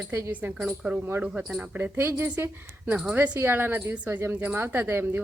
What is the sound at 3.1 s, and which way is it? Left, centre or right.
A woman's voice, right.